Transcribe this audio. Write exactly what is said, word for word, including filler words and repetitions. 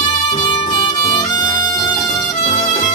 (no speech)